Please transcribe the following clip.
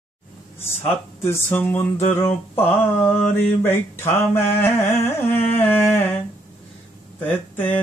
ست سمندروں پار بیٹھا میں تے۔